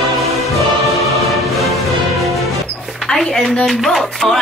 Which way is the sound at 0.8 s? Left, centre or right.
Centre.